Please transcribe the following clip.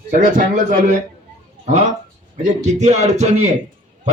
सगळं चांगलं चालू आहे. हा, म्हणजे किती अडचणी आहे.